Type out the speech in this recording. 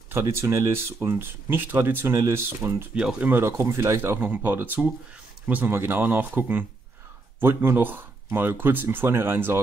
Traditionelles und nicht traditionelles und wie auch immer, da kommen vielleicht auch noch ein paar dazu. Ich muss nochmal genauer nachgucken. Wollte nur noch mal kurz im Vornherein sagen,